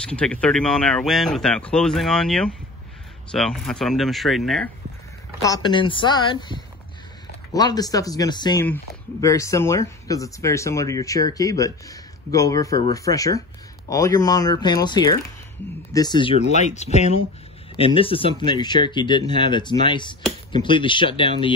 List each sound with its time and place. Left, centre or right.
0.0 s speech: centre
5.4 s speech: centre